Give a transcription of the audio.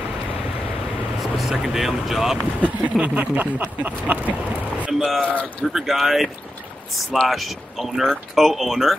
It's my second day on the job. I'm a river guide slash owner, co-owner.